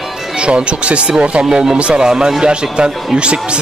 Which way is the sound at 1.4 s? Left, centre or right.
Right.